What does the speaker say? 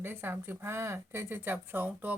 ได้35เธอจะจับสองตัว